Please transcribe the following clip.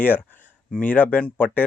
Mayor Miraben Patel.